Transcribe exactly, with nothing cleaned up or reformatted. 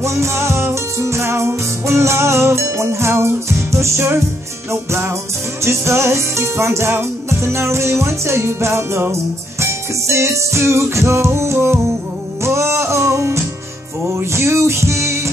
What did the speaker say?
One love, two mouths, one love, one house. No shirt, no blouse, just us, you find out. Nothing I really wanna tell you about, no. 'Cause it's too cold for you here.